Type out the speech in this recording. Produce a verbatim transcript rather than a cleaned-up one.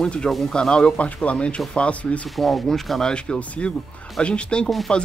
Muito de algum canal, eu particularmente eu faço isso com alguns canais que eu sigo, a gente tem como fazer.